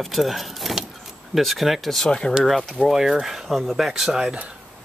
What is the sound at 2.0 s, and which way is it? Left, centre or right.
Speech, centre.